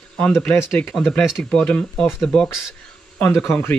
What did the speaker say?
On the plastic bottom of the box, on the concrete.